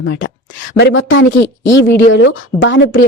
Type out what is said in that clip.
మరి మొత్తానికి ఈ వీడియోలో భానుప్రియ.